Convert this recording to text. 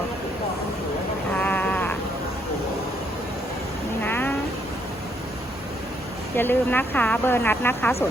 ค่ะ นี่นะ อย่าลืมนะคะ เบอร์นัดนะคะ